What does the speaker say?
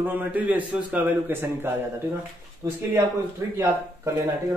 Trigonometry ratios का value कैसे निकाला जाता है, ठीक है ना। तो उसके लिए आपको एक ट्रिक याद कर लेना है, ठीक है।